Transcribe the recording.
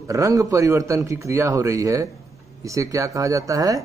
रंग परिवर्तन की क्रिया हो रही है, इसे क्या कहा जाता है?